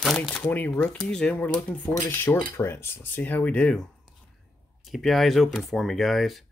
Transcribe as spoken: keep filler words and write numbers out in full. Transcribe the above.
twenty twenty rookies, and we're looking for the short prints. Let's see how we do. Keep your eyes open for me, guys.